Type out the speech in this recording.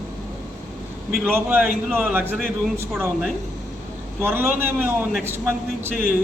మీకు లోపల ఇందులో లగ్జరీ రూమ్స్ కూడా ఉన్నాయి. త్వరలోనే మేము నెక్స్ట్ మంత్ నుంచి.